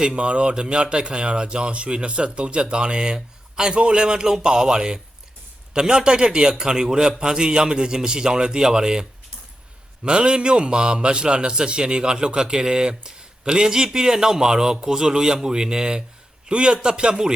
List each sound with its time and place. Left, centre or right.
0.0 s a man's voice: right